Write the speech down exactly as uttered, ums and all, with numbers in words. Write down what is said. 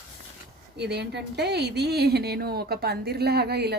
ఇదేంటంటే ఇది నేను ఒక పందిర్లాగా ఇలా.